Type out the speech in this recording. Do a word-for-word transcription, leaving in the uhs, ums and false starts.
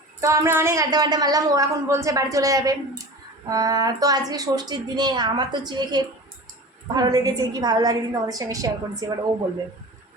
তো আমরা অনেক আড্ডা আড্ডা মারলাম, ও এখন বলছে বাড়ি চলে যাবে। তো আজকে ষষ্ঠীর দিনে আমার তো চিড়ে খেয়ে ভালো লেগেছে, কি ভালো লাগেনি তোমাদের সঙ্গে শেয়ার করছি, এবার ও বলবে।